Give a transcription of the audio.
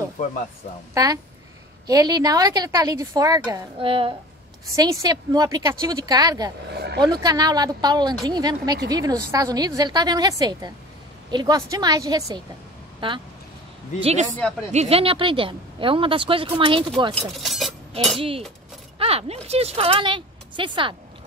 Informação. Tá? Ele, na hora que ele tá ali de folga, sem ser no aplicativo de carga, ou no canal lá do Paulo Landim, vendo como é que vive nos Estados Unidos, ele tá vendo receita. Ele gosta demais de receita, tá? Vivendo e aprendendo. Vivendo e aprendendo. É uma das coisas que o Marrento gosta. É de... Ah, nem preciso falar, né? Vocês sabem.